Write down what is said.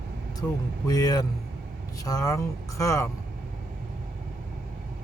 ทุ่งเกวียน ช้างข้าม